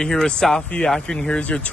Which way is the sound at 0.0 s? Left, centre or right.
Centre.